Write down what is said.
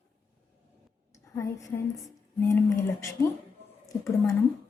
Hi friends, నేను మీ లక్ష్మి. ఇప్పుడు మనం